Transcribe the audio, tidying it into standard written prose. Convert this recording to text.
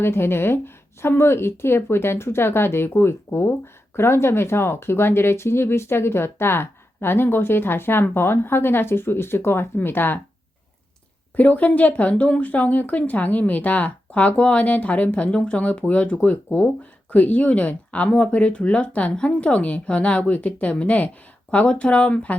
되는 선물 ETF에 대한 투자가 늘고 있고 그런 점에서 기관들의 진입이 시작이 되었다라는 것을 다시 한번 확인하실 수 있을 것 같습니다. 비록 현재 변동성이 큰 장입니다. 과거와는 다른 변동성을 보여주고 있고 그 이유는 암호화폐를 둘러싼 환경이 변화하고 있기 때문에 과거처럼